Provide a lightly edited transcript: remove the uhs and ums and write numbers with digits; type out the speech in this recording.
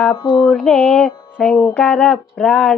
పూర్ణే శంకర ప్రాణ.